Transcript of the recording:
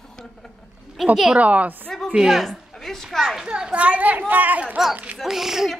Oprosti. Zdaj bom jaz, a veš kaj? Saj ni mogla, zato ker je.